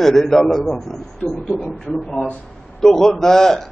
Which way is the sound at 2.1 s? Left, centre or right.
Centre.